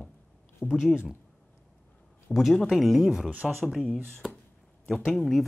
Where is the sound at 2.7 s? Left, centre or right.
Centre.